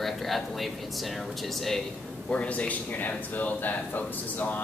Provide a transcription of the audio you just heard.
Director at the Lampion Center, which is a organization here in Evansville that focuses on